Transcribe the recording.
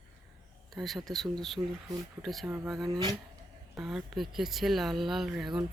তার সাথে সুন্দর সুন্দর ফুল ফুটেছে আমার বাগানে, আর পেকেছে লাল লাল ড্রাগন।